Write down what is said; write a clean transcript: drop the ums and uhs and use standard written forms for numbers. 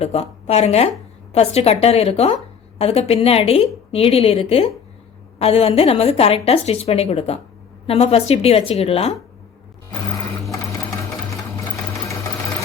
இருக்கும். பாருங்கள், first cutter இருக்கும், அதுக்கு பின்னாடி நீடில் இருக்குது. அது வந்து நமக்கு கரெக்டாக ஸ்டிச் பண்ணி கொடுக்கும். நம்ம ஃபஸ்ட்டு இப்படி வச்சுக்கிடலாம்.